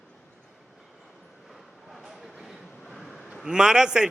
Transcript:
મહારાજ સાહેબ.